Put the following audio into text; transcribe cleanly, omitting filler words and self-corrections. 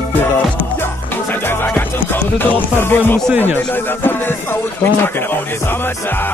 Pierdalasz. To otwar, bo emulsyjniarz. Pana to.